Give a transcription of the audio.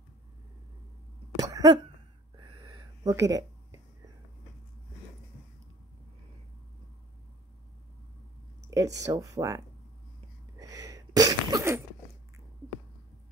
Look at it. It's so flat.